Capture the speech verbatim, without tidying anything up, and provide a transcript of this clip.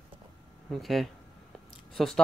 Okay. So stop.